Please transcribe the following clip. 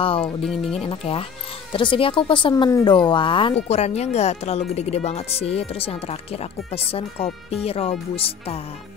Wow, dingin-dingin enak ya. Terus ini aku pesen mendoan, ukurannya nggak terlalu gede-gede banget sih. Terus yang terakhir aku pesen kopi robusta.